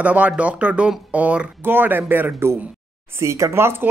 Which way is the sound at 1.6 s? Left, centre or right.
Right.